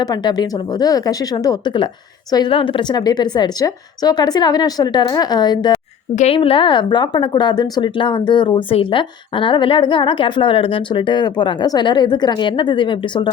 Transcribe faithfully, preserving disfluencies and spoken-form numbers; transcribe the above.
பண்ணிட்டேன் அப்படின்னு சொல்லும்போது கஷிஷ் வந்து ஒத்துக்கல. ஸோ இதுதான் வந்து பிரச்சனை அப்படியே பெருசாகிடுச்சு. ஸோ கடைசியில் அவினாஷ் சொல்லிட்டாரு, இந்த கேமில் பிளாக் பண்ணக்கூடாதுன்னு சொல்லிட்டுலாம் வந்து ரூல்ஸே இல்லை, அதனால் விளையாடுங்க, ஆனால் கேர்ஃபுல்லாக விளையாடுங்கன்னு சொல்லிட்டு போகிறாங்க. ஸோ எல்லோரும் எதுக்குறாங்க, என்னது இது இவன் இப்படி சொல்கிறான்.